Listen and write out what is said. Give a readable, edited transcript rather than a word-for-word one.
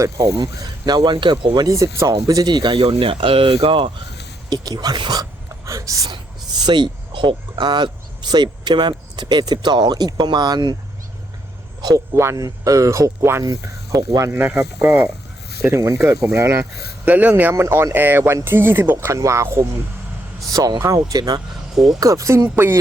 ดผมนะวันเกิดผมวันที่ 12 พฤศจิกายนเนี่ย เออ ก็ อีกกี่วันวะ สี่หก10ใช่ไหม11 12อีกประมาณ 6 วัน เออ6วัน6วันนะครับ ก็จะถึงวันเกิดผมแล้วนะ และเรื่องเนี้ยมัน on air วันที่ 26 ธันวาคม 2567 นะ โห เกือบสิ้นปี